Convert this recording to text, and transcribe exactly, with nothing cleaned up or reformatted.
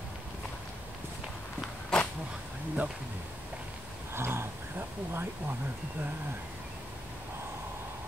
Oh, I love you. Oh, look at that white one over there.